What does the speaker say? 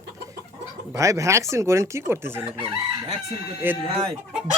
ভাই ভ্যাকসিন করেন, কি করতেছেন এগুলো? ভ্যাকসিন ভাই।